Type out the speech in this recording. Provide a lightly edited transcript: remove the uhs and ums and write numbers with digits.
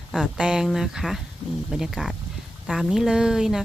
แตงนะคะนี่บรรยากาศตามนี้เลยนะ